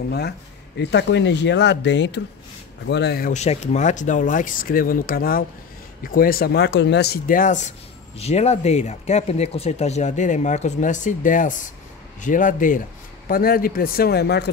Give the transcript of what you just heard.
Ele tá com energia lá dentro. Agora é o checkmate, dá o like, se inscreva no canal e conheça Marcos Mestre Ideias Geladeira. Quer aprender a consertar geladeira? É Marcos Mestre Ideias Geladeira. Panela de pressão é Marcos.